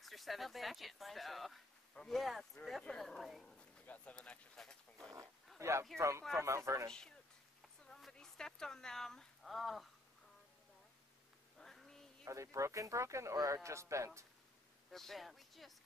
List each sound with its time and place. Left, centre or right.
0.0 s speech: centre
3.8 s speech: centre
4.6 s a sound: centre
5.6 s speech: right
6.9 s speech: centre
11.5 s a sound: centre
12.3 s speech: right
14.9 s speech: centre